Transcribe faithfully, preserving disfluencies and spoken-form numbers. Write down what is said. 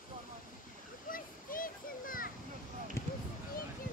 Пустите нас! Пустите!